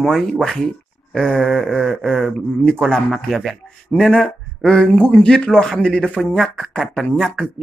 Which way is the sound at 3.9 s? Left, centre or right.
Centre.